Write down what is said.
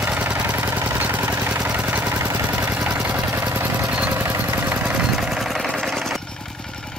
(no speech)